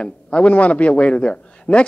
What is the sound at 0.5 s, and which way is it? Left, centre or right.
A man's voice, left.